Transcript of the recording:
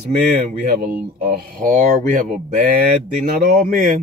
Men, we have a bad thing. Not all men.